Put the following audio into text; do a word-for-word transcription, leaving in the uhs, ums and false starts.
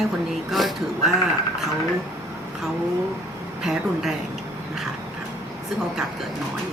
คนนี้ก็ถือว่าเขา เขา แพ้รุนแรงนะคะ ซึ่งโอกาสเกิดน้อย